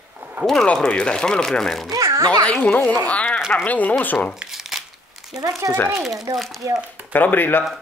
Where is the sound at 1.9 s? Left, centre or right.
Right.